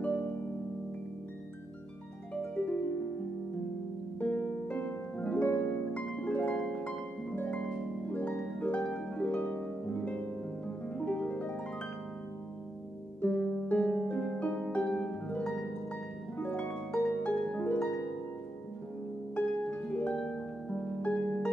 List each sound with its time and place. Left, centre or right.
0.0 s harp: left
2.5 s harp: centre
4.2 s harp: centre
13.7 s harp: centre
19.3 s harp: centre
20.2 s harp: centre